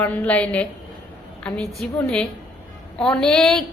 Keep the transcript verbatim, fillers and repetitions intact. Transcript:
অনলাইনে আমি জীবনে অনেক।